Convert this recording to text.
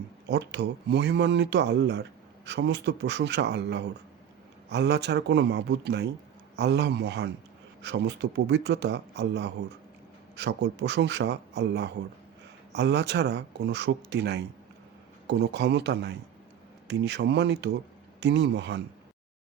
অর্থ, মহিমান্বিত আল্লাহর সমস্ত প্রশংসা আল্লাহর। আল্লাহ ছাড়া কোনো মাবুদ নাই, আল্লাহ মহান, সমস্ত পবিত্রতা আল্লাহর, সকল প্রশংসা আল্লাহর। আল্লাহ ছাড়া কোনো শক্তি নাই, কোনো ক্ষমতা নাই। তিনি সম্মানিত, তিনিই মহান।